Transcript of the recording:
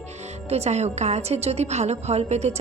তো যাই হোক, গাছের যদি ভালো ফল পেতে